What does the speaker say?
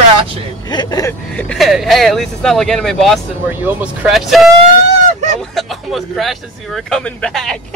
Crashing. Hey, at least it's not like Anime Boston where you almost crashed. Almost crashed as you were coming back.